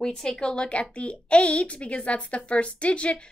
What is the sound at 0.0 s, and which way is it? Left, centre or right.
A woman's voice, centre.